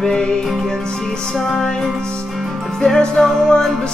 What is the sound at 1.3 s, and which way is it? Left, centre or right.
Music, centre.